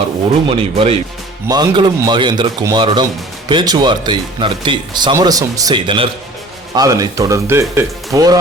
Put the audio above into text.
1 மணி வரை மங்களம் மகேந்திரகுமாரிடம் பேச்சுவார்த்தை நடத்தி சமரசம் செய்தனர். அதனைத் தொடர்ந்து.